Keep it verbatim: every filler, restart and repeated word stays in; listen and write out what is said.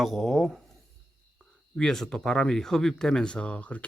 하고 위에서 또 바람이 흡입되면서 그렇게.